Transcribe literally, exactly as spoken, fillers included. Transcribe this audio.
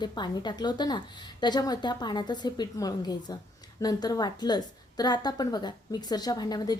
पाणी टाकलं होतं ना, त्याच्यामुळे त्या पाण्यातच हे पीठ मळून घ्यायचं. नंतर वाटलंच तर आता आपण बघा मिक्सरच्या भांड्यामध्ये.